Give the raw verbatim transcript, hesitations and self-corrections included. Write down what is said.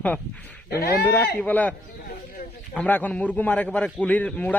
তো বন্ধুরা, কি বলে, আমরা এখন মুরগুমার একেবারে কুলির মুড়া।